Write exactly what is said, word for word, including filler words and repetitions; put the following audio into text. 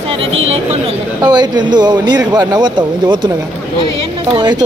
ಅವು ಐಟ್ ಇಂದು ಅವು ನೀರಿಗೆ ಬಾಡ್ ನಾವು ಒತ್ತವು ಇಂಜ ಒತ್ತುನಾಗ ಅವು ಆಯ್ತು.